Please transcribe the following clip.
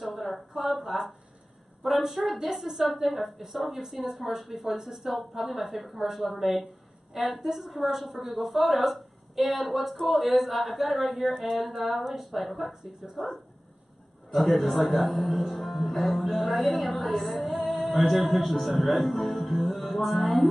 Within our cloud class. But I'm sure this is something, if some of you have seen this commercial before, this is still probably my favorite commercial ever made. And this is a commercial for Google Photos. And what's cool is I've got it right here, and let me just play it real quick so you can see what's going on. Okay, just like that. Okay. Am I getting everybody in it? All right, take a picture this time, you ready? One.